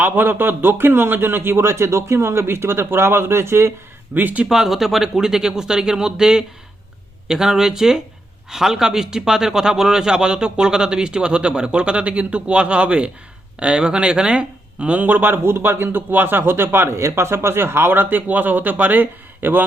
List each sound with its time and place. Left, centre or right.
0.0 s a man's voice: right
4.1 s speech: right
4.4 s a man's voice: centre; by 19.6 s right